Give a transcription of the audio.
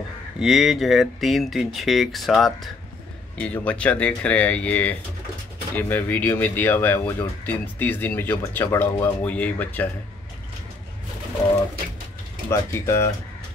ये जो है 33617, ये जो बच्चा देख रहे हैं, ये मैं वीडियो में दिया हुआ है, वो जो 30 दिन में जो बच्चा बड़ा हुआ है वो यही बच्चा है। और बाकी का।